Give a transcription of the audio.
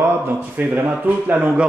Donc qui fait vraiment toute la longueur.